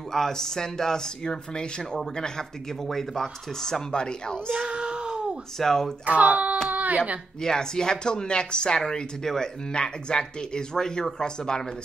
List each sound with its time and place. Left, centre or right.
0.1 s speech: centre
4.6 s a sound: right
5.6 s speech: centre
6.0 s a child's voice: right
6.7 s a sound: right
7.4 s speech: centre